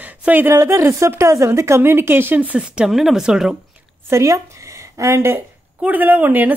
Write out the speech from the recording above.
So இதனால தான் ரிசப்டார்ஸை வந்து கம்யூனிகேஷன் சிஸ்டம்னு நம்ம சொல்கிறோம். சரியா? அண்டு கூடுதலாக ஒன்று என்ன